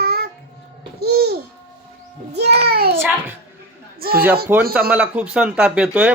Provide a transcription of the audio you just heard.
तुझ्या फोनचा मला खूप संताप येतोय.